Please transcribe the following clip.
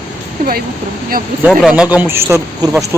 Chyba ibuprofen. Nie obrócę tego. Dobra, nogą musisz to kurwa.